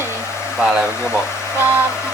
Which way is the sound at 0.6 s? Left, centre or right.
Centre.